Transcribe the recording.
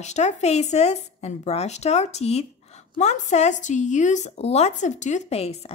Washed our faces and brushed our teeth. Mom says to use lots of toothpaste.